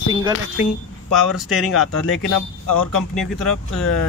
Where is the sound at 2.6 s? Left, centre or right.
Left.